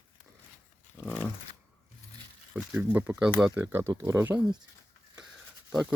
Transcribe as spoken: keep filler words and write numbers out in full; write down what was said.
Хотів би показати, яка тут урожайність. Також.